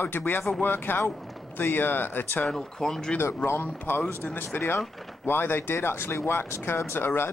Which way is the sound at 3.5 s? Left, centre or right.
Left.